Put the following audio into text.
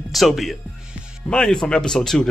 So be it. Remind you from episode 2,